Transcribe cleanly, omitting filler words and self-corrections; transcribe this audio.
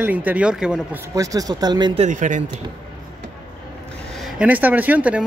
El interior, que bueno, por supuesto es totalmente diferente. En esta versión tenemos